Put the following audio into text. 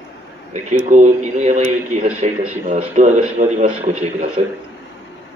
急行犬山行き発車いたします。ドアが閉まります。ご注意ください。